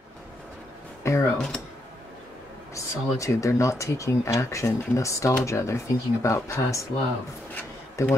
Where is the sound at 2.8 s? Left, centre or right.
Left.